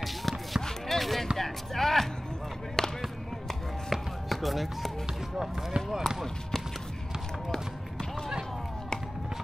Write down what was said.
And then that. Let's go next. 9-1.